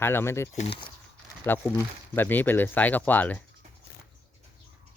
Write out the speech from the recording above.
เราไม่ได้คุม เราคุมแบบนี้ไปเลยซ้ายกับขวาเลย